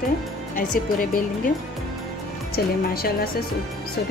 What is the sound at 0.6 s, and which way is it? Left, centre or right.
Speech, left.